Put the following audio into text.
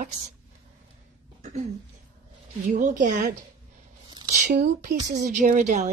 You will get 2 pieces of Ghirardelli.